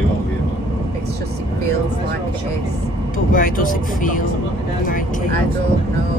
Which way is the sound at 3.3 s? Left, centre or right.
Left.